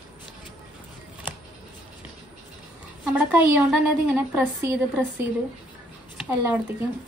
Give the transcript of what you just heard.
നമ്മുടെ കൈ കൊണ്ട് തന്നെ അതിങ്ങനെ പ്രസ് ചെയ്ത് പ്രസ് ചെയ്ത് എല്ലായിടത്തേക്കും.